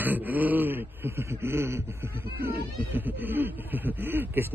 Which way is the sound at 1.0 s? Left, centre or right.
Right.